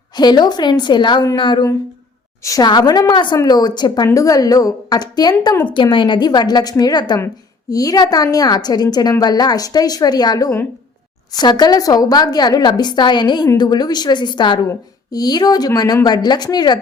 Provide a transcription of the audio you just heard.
Hello friends, ఎలా ఉన్నారు? శ్రావణ మాసంలో వచ్చే పండుగల్లో అత్యంత ముఖ్యమైనది వరలక్ష్మి వ్రతం. ఈ వ్రతాన్ని ఆచరించడం వల్ల అష్టైశ్వర్యాలు, సకల సౌభాగ్యాలు లభిస్తాయని హిందువులు విశ్వసిస్తారు. ఈరోజు మనం వరలక్ష్మి వ్రతం.